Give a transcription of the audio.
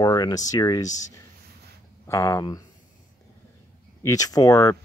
In a series, each four